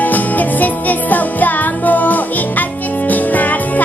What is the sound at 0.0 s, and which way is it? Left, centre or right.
Music, left.